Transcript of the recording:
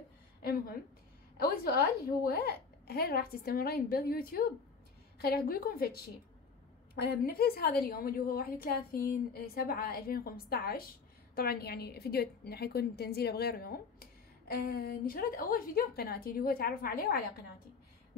المهم، أول سؤال هو هل راح تستمرين باليوتيوب؟ خليني أقول لكم فد شي. بنفس هذا اليوم اللي هو 31/7/2015، طبعا يعني فيديو حيكون تنزيله بغير يوم، نشرت أول فيديو بقناتي اللي هو تعرف علي وعلى قناتي.